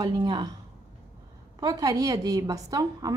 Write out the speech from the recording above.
Bolinha porcaria de bastão.